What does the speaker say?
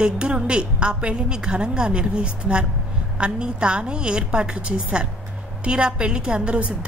దగ్గరుండి ఆ పెళ్లిని ఘనంగా నిర్వహిస్తున్నారు. అన్నీ తానే ఏర్పాట్లు చేశారు. తీరా పెళ్లికి అందరూ సిద్ధ.